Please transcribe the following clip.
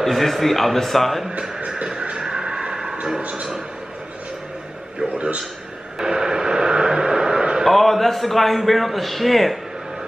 Is this the other side? Your orders. Oh, that's the guy who ran off the ship.